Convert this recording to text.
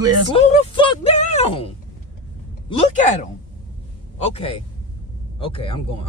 Slow the fuck down. Look at him. Okay. Okay, I'm going.